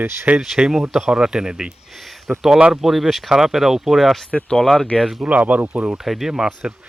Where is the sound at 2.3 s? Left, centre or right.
Right.